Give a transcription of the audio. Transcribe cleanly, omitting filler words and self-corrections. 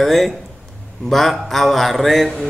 Va a barrer.